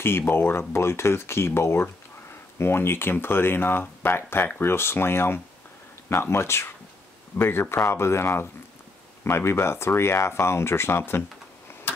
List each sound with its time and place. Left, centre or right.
0.3 s speech: left